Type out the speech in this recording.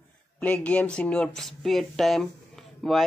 Play games in your spare time. Why?